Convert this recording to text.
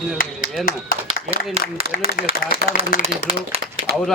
ಏನು ಹೇಳಿ ನಮ್ಮ ಗೆಲುವಿಗೆ ಸಹಕಾರ ನೀಡಿದರು ಅವರ.